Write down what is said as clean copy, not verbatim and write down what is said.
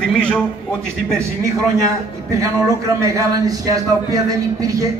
Θυμίζω ότι στην περσινή χρονιά υπήρχαν ολόκληρα μεγάλα νησιά στα οποία δεν υπήρχε.